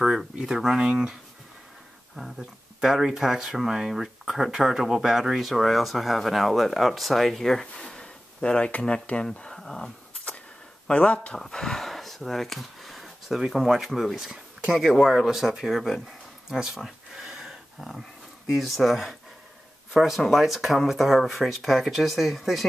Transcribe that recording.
For either running the battery packs for my rechargeable batteries, or I also have an outlet outside here that I connect in my laptop so that we can watch movies. Can't get wireless up here, but that's fine. These fluorescent lights come with the Harbor Freight packages. They seem